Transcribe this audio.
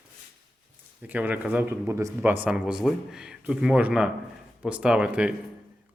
Як я вже казав, тут буде два санвузли. Тут можна поставити.